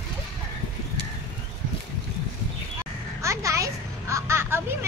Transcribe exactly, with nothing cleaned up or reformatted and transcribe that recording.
और गाइस अभी मैं।